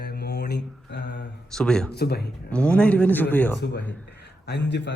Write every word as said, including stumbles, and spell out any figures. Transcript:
Morning. സുബയോ? സുബഹി. മൂന്ന് ഇരുപതിന് സുബയോ? സുബഹി അഞ്ച്.